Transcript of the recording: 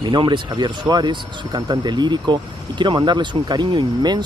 Mi nombre es Javier Suárez, soy cantante lírico y quiero mandarles un cariño inmenso.